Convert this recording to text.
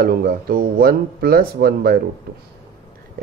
डालूंगा तो 1 plus 1 by root 2।